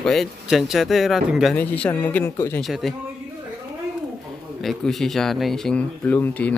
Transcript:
Kowe gensete ra diunggahne sisan mungkin kok gensete. Lha iku sisane sing belum di.